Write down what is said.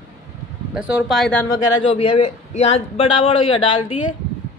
बस। और पायदान वगैरह जो भी है यहाँ बड़ा बड़ा ये डाल दिए।